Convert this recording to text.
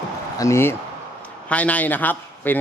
อันนี้ ภายในนะครับเป็น